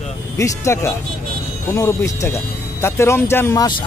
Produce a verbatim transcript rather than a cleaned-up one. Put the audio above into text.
বিশ টাকা, পনেরো বিশ টাকা। তাতে রমজান মাস।